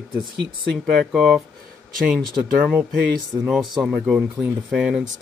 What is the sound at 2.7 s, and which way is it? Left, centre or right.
Speech, centre.